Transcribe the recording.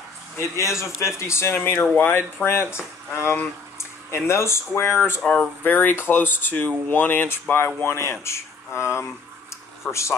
It is a 50 centimeter wide print, and those squares are very close to 1 inch by 1 inch for size.